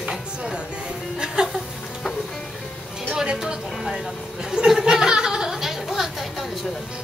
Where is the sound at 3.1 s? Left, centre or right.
Centre.